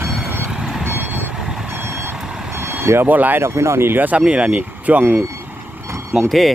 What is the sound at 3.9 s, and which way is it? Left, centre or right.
Speech, right.